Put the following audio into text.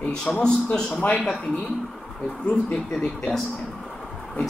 এই সমস্ত সময়টা তিনি ওই প্রুফ দেখতে দেখতে আসতেন। ওই।